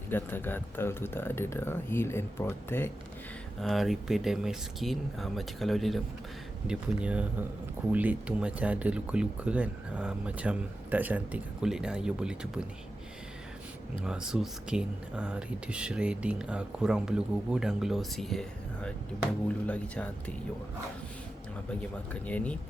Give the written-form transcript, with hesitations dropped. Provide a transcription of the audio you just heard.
Gatal-gatal tu tak ada dah. Heal and protect, repair damage skin. Macam kalau dia punya kulit tu macam ada luka-luka kan, macam tak cantik kan kulit dia, you boleh cuba ni. Soothe skin, reduce shredding, kurang bulu gugur dan glossy hair. Dia punya bulu lagi cantik you. Bagi makan yang ni.